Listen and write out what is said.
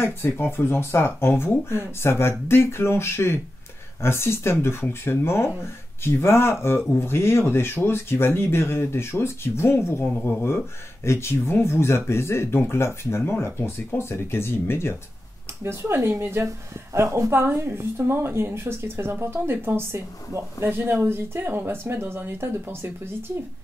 C'est qu'en faisant ça en vous, ça va déclencher un système de fonctionnement qui va ouvrir des choses, qui va libérer des choses qui vont vous rendre heureux et qui vont vous apaiser. Donc là, finalement, la conséquence, elle est quasi immédiate. Bien sûr, elle est immédiate. Alors, on parlait justement, il y a une chose qui est très importante, des pensées. Bon, la générosité, on va se mettre dans un état de pensée positive.